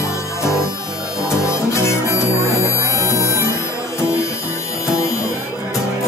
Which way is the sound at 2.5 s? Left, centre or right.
Left.